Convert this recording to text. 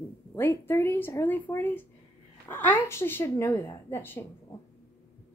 Late 30s, early 40s? I actually should know that. That's shameful.